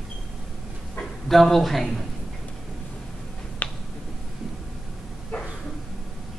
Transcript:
Double Haman.